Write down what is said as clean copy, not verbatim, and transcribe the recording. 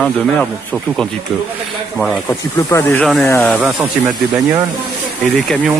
De merde, surtout quand il pleut. Voilà, quand il pleut pas, déjà on est à 20 cm des bagnoles et des camions.